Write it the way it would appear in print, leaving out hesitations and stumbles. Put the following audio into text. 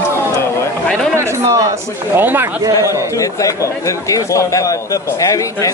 I don't know. Lost. Oh my god. It's like the game is called Beppo. Every